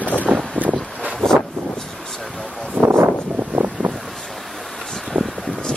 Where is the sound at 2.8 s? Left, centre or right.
Right.